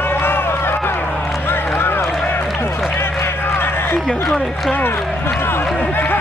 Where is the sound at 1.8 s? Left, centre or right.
Left.